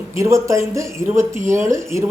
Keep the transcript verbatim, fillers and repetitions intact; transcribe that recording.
இருபத்தைந்து, இருபத்தி ஏழு, இருபத்தி.